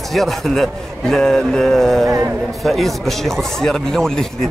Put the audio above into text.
اختيار الفائز باش ياخذ السيارة من اللون اللي.